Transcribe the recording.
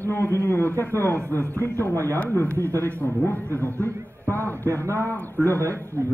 Du numéro 14, Sprint Royal, le fils d'Alexandros, présenté par Bernard Leray, qui